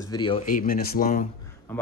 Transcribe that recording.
This video 8 minutes long.